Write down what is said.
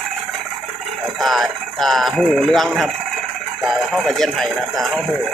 ถ้าหูเรื่องนะครับ แต่เขาก็เย็นให้นะถ้าเขาหู